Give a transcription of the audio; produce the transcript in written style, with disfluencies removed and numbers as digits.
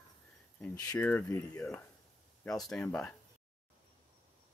and share a video. Y'all stand by.